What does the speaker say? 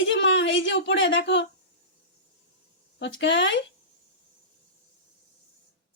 এই যে মা, এই যে ওপরে দেখো পচকাই।